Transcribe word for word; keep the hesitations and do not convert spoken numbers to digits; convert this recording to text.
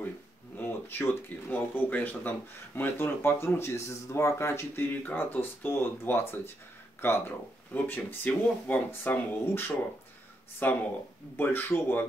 Ну вот, четкий. Ну, а у кого, конечно, там мониторы покруче, с два ка, четыре ка, то сто двадцать кадров. В общем, всего вам самого лучшего, самого большого.